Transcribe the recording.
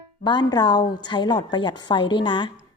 บ้านเราใช้หลอดประหยัดไฟด้วยนะ